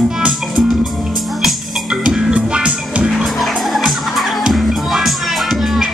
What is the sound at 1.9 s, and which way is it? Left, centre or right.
Music, centre.